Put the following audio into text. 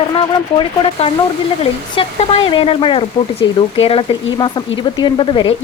എറണാകുളം, കോഴിക്കോട്, കണ്ണൂർ ജില്ലകളിൽ ശക്തമായ വേനൽ മഴ റിപ്പോർട്ട് ചെയ്തു. കേരളത്തിൽ ഈ മാസം 29 വരെ.